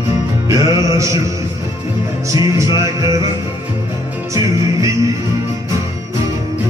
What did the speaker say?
Yeah, that sure seems like heaven to me.